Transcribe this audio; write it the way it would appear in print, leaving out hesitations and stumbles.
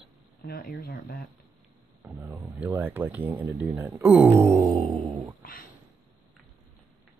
No, ears aren't back. No, he'll act like he ain't going to do nothing. Ooh!